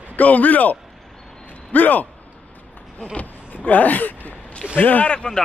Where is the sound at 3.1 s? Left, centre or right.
Left.